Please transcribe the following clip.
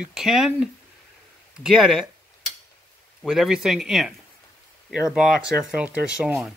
You can get it with everything in. Airbox, air filter, so on.